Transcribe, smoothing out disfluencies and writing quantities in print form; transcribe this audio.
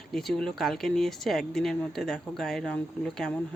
লিচুগুলো কালকে নিয়ে এসছে, একদিনের মধ্যে দেখো গায়ের রঙগুলো কেমন।